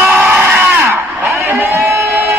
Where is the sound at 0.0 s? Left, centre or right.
Right.